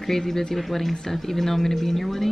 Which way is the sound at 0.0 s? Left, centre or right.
Centre.